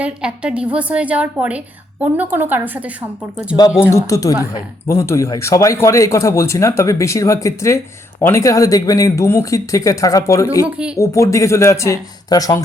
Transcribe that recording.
একটা ডিভোর্স হয়ে যাওয়ার পরে অন্য কোনো কারোর সাথে সম্পর্ক বা বন্ধুত্ব তৈরি হয়, বন্ধুত্ব তৈরি হয়। সবাই করে এই কথা বলছি না, তবে বেশিরভাগ ক্ষেত্রে অনেকের হাতে দেখবেন এই দুমুখী থেকে থাকার পর এই ওপর দিকে চলে যাচ্ছে, তারা।